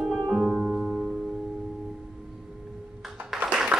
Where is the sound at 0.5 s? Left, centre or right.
Right.